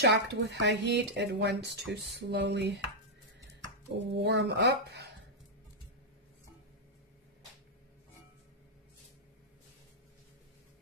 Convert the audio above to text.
Shocked with high heat, it wants to slowly warm up.